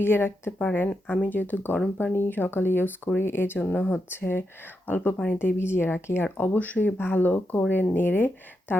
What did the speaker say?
ভিজিয়ে রাখতে পারেন। আমি যেহেতু গরম পানি সকালে ইউজ করি, এজন্য হচ্ছে অল্প পানিতে ভিজিয়ে রাখি। আর অবশ্যই ভালো করে নেড়ে।